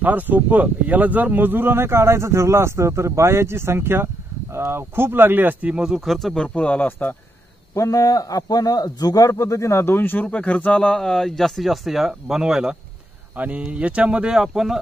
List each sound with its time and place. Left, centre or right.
0.0 s speech: right
5.7 s speech: centre
6.1 s speech: centre
6.4 s speech: left
7.7 s a man's voice: left; by 11.0 s centre
11.0 s speech: centre
13.4 s speech: right; by 14.8 s centre